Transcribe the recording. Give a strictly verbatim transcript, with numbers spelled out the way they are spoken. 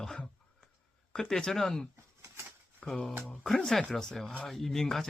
그때 저는 그 그런 생각이 들었어요. 아, 이민 가자.